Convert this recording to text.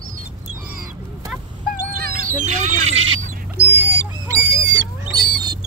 जल्दी आओ, जल्दी।